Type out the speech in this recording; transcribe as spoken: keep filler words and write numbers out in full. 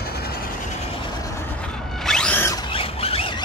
(no speech)